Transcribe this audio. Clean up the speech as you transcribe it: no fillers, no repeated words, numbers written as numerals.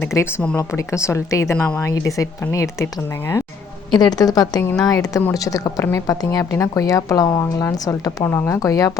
இந்த கிரேப்ஸ் மாம்பழம் பிடிக்கும்னு சொல்லிட்டு இதை நான் வாங்கி டிசைட் பண்ணி எடுத்துகிட்டு இருந்தேங்க. இதை எடுத்தது பார்த்தீங்கன்னா, எடுத்து முடிச்சதுக்கப்புறமே பார்த்தீங்க அப்படின்னா கொய்யாப்பழம் வாங்கலான்னு சொல்லிட்டு போனோங்க. கொய்யாப்பழம்.